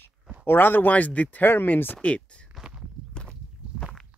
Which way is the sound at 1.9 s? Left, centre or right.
Centre.